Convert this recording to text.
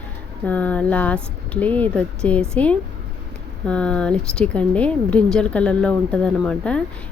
Lastly ఇది వచ్చేసి lipstick అండి. బ్రింజల్ కలర్లో ఉంటుంది అనమాట.